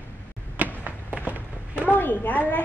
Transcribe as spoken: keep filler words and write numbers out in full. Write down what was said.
咁我而家咧。